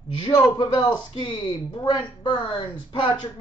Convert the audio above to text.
Joe Pavelski, Brent Burns, Patrick